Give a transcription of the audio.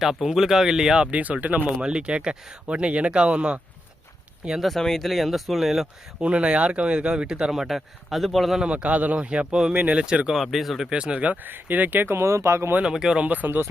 அப்போ உங்களுக்காக இல்லையா அப்படின்னு சொல்லிட்டு நம்ம மல்லி கேட்க உடனே எனக்காகவும் தான், எந்த சமயத்திலும் எந்த சூழ்நிலையிலும் உன்னை நான் யாருக்காகவும் எதுக்காக விட்டு தர மாட்டேன், அது போல தான் நம்ம காதலும் எப்போவுமே நிலைச்சிருக்கோம் அப்படின்னு சொல்லிட்டு பேசினிருக்காங்க. இதை கேட்கும் போதும் பார்க்கும்போது நமக்கே ரொம்ப சந்தோஷம்.